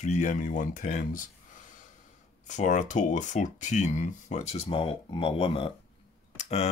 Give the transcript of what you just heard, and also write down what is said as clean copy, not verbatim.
3 ME110s for a total of 14, which is my limit.